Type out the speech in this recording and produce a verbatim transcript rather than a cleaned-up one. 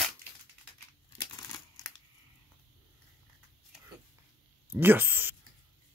Yes!